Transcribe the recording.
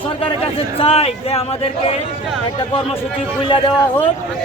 সরকারের কাছে চাই যে আমাদেরকে একটা কর্মসূচি খুলে দেওয়া হোক।